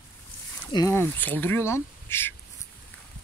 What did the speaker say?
Anam saldırıyor lan. Şş.